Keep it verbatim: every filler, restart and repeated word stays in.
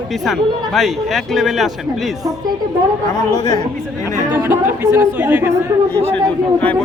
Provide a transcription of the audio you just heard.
পিছান ভাই, এক লেভেলে আসেন প্লিজ। সবচাইতে বড় আমার লগে এনে পিছনে চলে গেছে। সেজন্য।